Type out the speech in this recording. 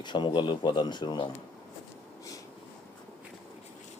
সমকালের প্রধান শিরোনাম।